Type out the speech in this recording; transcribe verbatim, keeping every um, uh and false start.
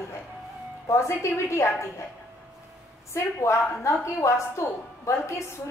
है, पॉजिटिविटी आती है। सिर्फ न कि वास्तु बल्कि सूर्य।